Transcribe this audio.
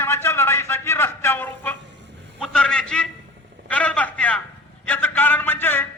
लढाईसाठी रस्त्यावर उतरण्याची गरज भासते. याचं कारण म्हणजे.